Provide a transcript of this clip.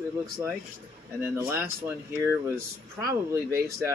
it looks like. And then the last one here was probably based out